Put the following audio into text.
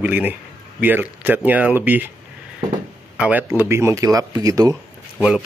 Mobil ini biar catnya lebih awet, lebih mengkilap begitu. Walaupun